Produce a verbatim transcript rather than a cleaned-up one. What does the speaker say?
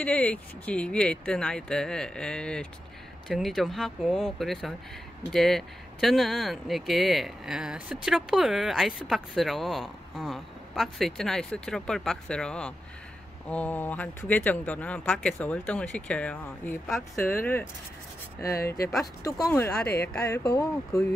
쓰레기 위에 있던 아이들 정리 좀 하고, 그래서 이제 저는 이게 스티로폴 아이스박스로 어, 박스 있잖아요. 스티로폴 박스로 어, 한 두 개 정도는 밖에서 월동을 시켜요. 이 박스를 이제 박스 뚜껑을 아래에 깔고 그